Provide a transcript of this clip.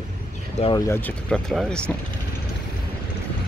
Deixa eu dar uma olhadinha aqui pra trás, né?